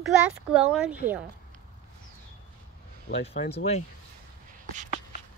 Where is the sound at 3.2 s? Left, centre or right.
Centre.